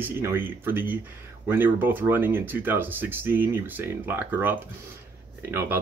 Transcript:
You know, when they were both running in 2016, he was saying lock her up, you know, about